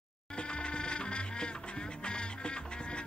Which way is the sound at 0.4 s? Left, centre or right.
Left.